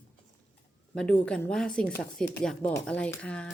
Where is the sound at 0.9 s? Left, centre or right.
Centre.